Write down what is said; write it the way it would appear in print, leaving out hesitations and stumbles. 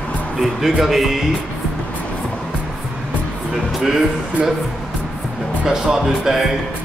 Les deux gorilles, le buffle, le cochon à deux têtes.